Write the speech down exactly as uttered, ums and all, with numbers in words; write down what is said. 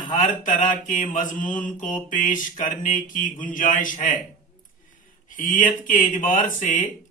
हर तरह के मजमून को पेश करने की गुंजाइश है। हियत के एतबार से।